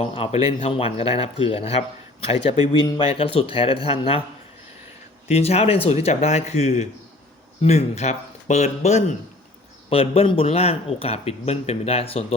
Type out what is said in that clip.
องเอาไปเล่นทั้งวันก็ได้นะเผื่อนะครับ ใครจะไปวินไปก็สุดแท้แต่ท่านนะ ทีมเช้าเด่นสุดที่จับได้คือ 1 ครับ เปิดเบิ้ล เปิดเบิ้ลบนล่างโอกาสปิดเบิ้ลเป็นไปได้ส่วนตัว